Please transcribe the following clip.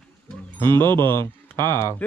Bobo. Ah.